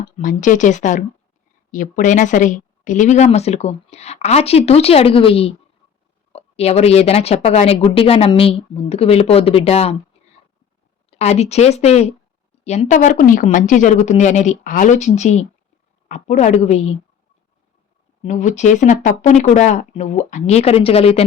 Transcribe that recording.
మంచే చేస్తారు. ఎప్పుడైనా సరే తెలివిగా మసులుకో, ఆచితూచి అడుగు వెయ్యి. ఎవరు ఏదైనా చెప్పగానే గుడ్డిగా నమ్మి ముందుకు వెళ్ళిపోవద్దు బిడ్డా. అది చేస్తే ఎంతవరకు నీకు మంచి జరుగుతుంది అనేది ఆలోచించి అప్పుడు అడుగు వెయ్యి. నువ్వు చేసిన తప్పుని కూడా నువ్వు అంగీకరించగలిగితే.